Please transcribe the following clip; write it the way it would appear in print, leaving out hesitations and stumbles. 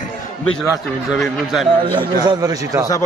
Invece l'altro non sanno recitare. Non sanno recitare.